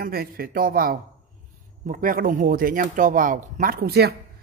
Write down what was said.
Em phải cho vào một que có đồng hồ thì anh em cho vào mát khung xe.